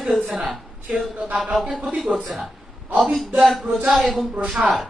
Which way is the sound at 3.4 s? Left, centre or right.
Centre.